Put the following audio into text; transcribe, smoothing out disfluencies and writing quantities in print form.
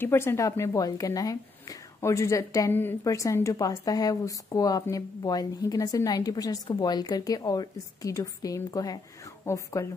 80% आपने बॉईल करना है और जो 10% जो पास्ता है उसको आपने बॉईल नहीं करना, सिर्फ 90% इसको बॉईल करके और इसकी जो फ्लेम को है ऑफ कर लो।